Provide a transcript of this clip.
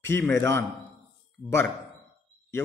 फी मैदान बर। ये।